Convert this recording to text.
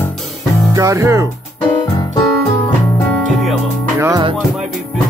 Got who? Any of them. Yeah. One might be.